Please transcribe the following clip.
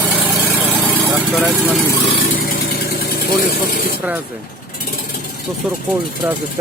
Тракторець на місці. Колісовські фрези. 140 фрези.